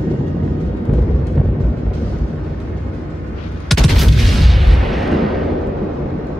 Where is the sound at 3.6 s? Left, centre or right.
Centre.